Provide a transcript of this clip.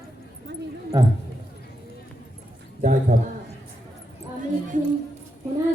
อ่ะ ได้ครับ มีทีมหัวหน้า